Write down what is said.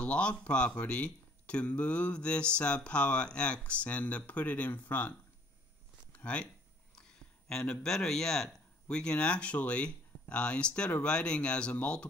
Log property to move this power x and put it in front, right? And better yet, we can actually, instead of writing as a multiple